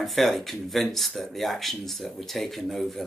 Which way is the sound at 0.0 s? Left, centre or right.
Centre.